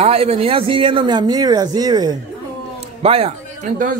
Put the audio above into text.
Ah, y venía así viéndome a mí, ve, así, ve. Vaya, entonces.